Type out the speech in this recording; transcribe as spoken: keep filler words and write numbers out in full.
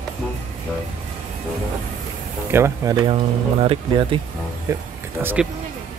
Oke lah, nggak ada yang menarik di hati. Yuk, kita skip.